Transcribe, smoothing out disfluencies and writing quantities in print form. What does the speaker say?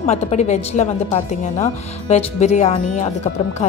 மற்றபடி வெஜ்ஜில் வந்து பார்த்திங்கன்னா வெஜ் பிரியாணி, அதுக்கப்புறம்.